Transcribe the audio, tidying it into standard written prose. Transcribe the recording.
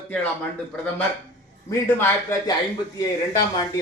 ஆண்டு பிரதமர். மீண்டும் 1952ஆம் ஆண்டு.